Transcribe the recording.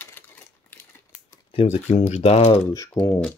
Temos aqui uns dados com